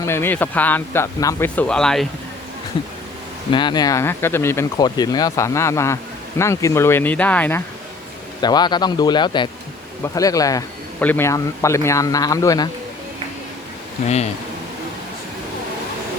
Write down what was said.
หนึ่งนี่สะพานจะนำไปสู่อะไร นะเนี่ยนะก็จะมีเป็นโขดหินแล้วก็สามารถมานั่งกินบริเวณนี้ได้นะ แต่ว่าก็ต้องดูแล้วแต่ เขาเรียกอะไรปริมาณน้ำด้วยนะ นี่